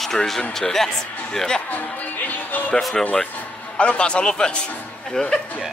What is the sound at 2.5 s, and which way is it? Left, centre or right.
Music, left.